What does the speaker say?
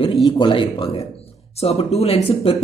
பேரும் ஈக்குவலாக இருப்பாங்க. ஸோ அப்போ டூ லைன்ஸும்.